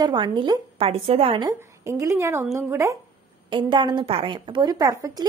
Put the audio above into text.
1-ൽ പഠിച്ചതാണ്, എങ്കിലും ഞാൻ ഒന്നും കൂടെ എന്താണെന്ന് പറയാം. അപ്പോൾ ഒരു പെർഫെക്റ്റ്ലി